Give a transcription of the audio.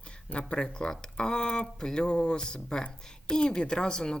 Наприклад, А плюс Б. І відразу на